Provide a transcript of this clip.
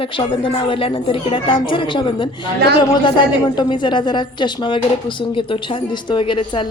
रक्षाबंधन आवरल्यानंतर इकडे आता आमचं रक्षाबंधन. तर प्रमोद दादा आधी म्हणतो, मी जरा जरा चष्मा वगैरे पुसून घेतो, छान दिसतो वगैरे चाललं.